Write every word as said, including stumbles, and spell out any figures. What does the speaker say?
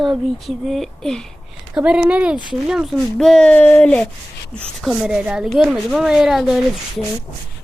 Tabii ki de kamera nereye düştü biliyor musunuz? Böyle düştü kamera herhalde. Görmedim ama herhalde öyle düştü.